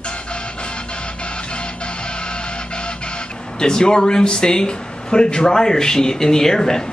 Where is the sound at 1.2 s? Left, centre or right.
Left.